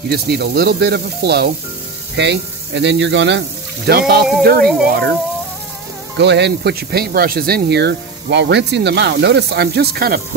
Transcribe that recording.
You just need a little bit of a flow, okay? And then you're gonna dump out the dirty water. Go ahead and put your paintbrushes in here while rinsing them out. Notice I'm just kind of